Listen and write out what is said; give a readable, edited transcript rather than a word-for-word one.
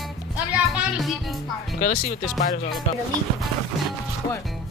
I found a leaping spider. Okay, let's see what this spider's all about. The leaping. What?